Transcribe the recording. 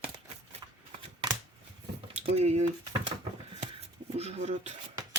Ой-ой-ой. Ужгород.